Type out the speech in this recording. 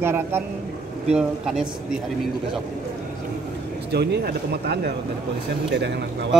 Garakan Pilkades di hari Minggu besok. Sejauh ini ada pemetaan nggak dari polisian daerah yang rawan?